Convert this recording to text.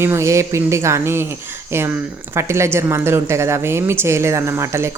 మేము ఏ పిండి కానీ ఫర్టిలైజర్ మందులు ఉంటాయి కదా, అవేమీ చేయలేదన్నమాట.